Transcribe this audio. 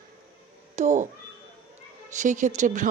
তো সেই ক্ষেত্রে।